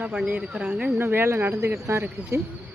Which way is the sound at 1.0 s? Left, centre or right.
Right.